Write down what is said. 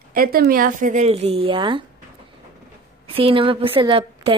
Este es mi outfit del día. Sí, no me puse la.